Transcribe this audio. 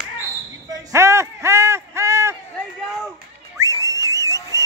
Half, half, half. There you go.